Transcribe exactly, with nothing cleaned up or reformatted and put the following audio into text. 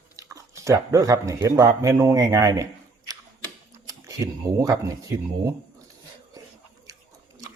แซ่บเด้อครับนี่เห็นว่าเมนูง่ายๆเนี่ย ชิ้นหมูครับนี่ชิ้นหมู